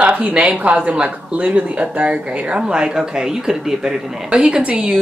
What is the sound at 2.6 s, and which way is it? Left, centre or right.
Speech, centre.